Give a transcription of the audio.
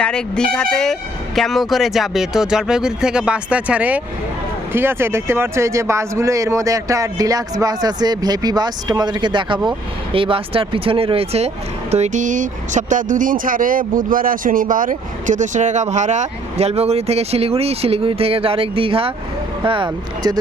Direct দীঘাতে কেমন করে যাবে। তো জলপাইগুড়ি থেকে বাসটা ছাড়ে, ঠিক আছে। দেখতে পাচ্ছ এই যে বাসগুলো, এর মধ্যে একটা ডিলাক্স বাস আছে, ভেপি বাস, তোমাদেরকে দেখাবো। এই বাসটার পিছনে রয়েছে। তো এটি সপ্তাহে দুদিন ছাড়ে, বুধবার আর শনিবার। 1400 টাকা ভাড়া, জলপাইগুড়ি থেকে শিলিগুড়ি, শিলিগুড়ি থেকে ডাইরেক্ট দীঘা। হ্যাঁ, 14।